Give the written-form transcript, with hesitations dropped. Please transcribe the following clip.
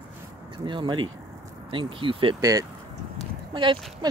Tell me all muddy. Thank you, Fitbit. Come on, guys. Come on.